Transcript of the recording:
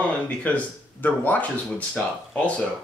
Because their watches would stop also.